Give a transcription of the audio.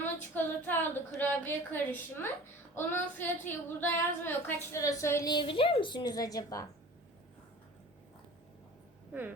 Çikolata aldı, kurabiye karışımı. Onun fiyatı burada yazmıyor. Kaç lira söyleyebilir misiniz acaba?